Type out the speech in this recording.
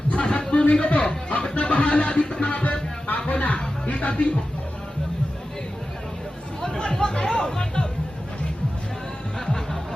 Sasalubungin ko to. Ako na bahala dito, mga pe. Ako na. Itabi.